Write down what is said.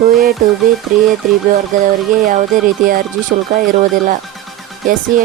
2A, 2B, 3A, 3B ವರ್ಗದವರಿಗೆ ಯಾವುದೇ ರೀತಿಯ ಅರ್ಜಿ ಶುಲ್ಕ ಇರುವುದಿಲ್ಲ. SC.